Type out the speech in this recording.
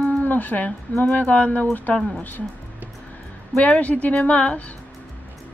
No sé, no me acaban de gustar mucho. Voy a ver si tiene más.